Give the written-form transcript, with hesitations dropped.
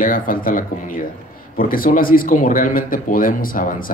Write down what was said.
Haga falta a la comunidad, porque solo así es como realmente podemos avanzar.